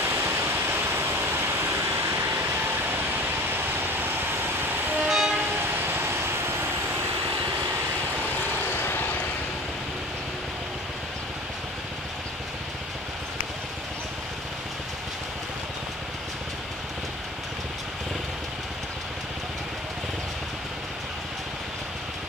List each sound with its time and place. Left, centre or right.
0.0 s waterfall: right
1.7 s waves: right
2.4 s vehicle: right
5.0 s vehicle: centre
5.6 s vehicle: right